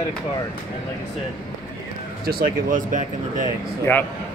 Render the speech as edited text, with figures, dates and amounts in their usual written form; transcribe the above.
Card, and like I said, just like it was back in the day. So. Yep.